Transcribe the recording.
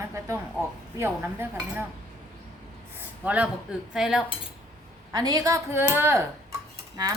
มันก็ต้องออกเปรี้ยวนำเด้อค่ะพี่น้อง พอแล้วบักอึใส่แล้ว อันนี้ก็คือ น้ำ